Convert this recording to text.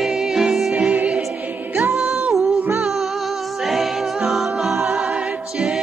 Go marching. Saints go marching.